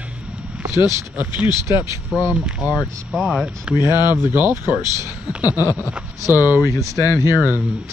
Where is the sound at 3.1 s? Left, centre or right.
Centre.